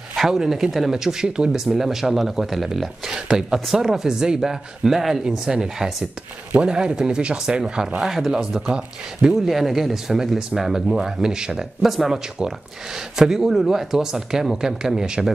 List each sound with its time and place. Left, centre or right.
0.3 s speech: centre
3.1 s speech: centre
6.5 s speech: centre
9.5 s speech: centre